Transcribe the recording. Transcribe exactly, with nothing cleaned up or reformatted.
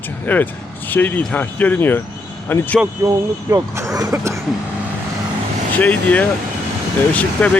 Evet, şey değil, ha görünüyor. Hani çok yoğunluk yok. Şey diye e, ışıkta.